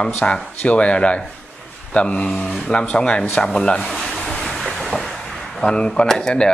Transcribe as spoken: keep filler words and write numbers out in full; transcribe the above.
Cắm sạc chưa về là đầy, tầm năm sáu ngày mới sạc một lần. Còn con này sẽ để.